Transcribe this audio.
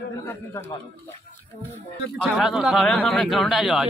سارے سامنے گراؤنڈ ہے جو۔